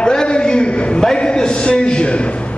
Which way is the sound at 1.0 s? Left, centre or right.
Left.